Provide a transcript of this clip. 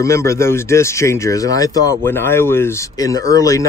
Remember those disc changers, and I thought when I was in the early